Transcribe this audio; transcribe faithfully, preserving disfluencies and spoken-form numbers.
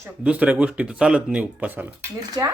दुसऱ्या गोष्टी तर चालत नाही उपवासाला. मिरच्या.